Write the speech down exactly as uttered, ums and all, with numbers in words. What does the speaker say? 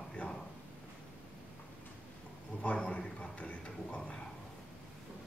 Ja mun vaimonikin katseli, että kuka mä oon.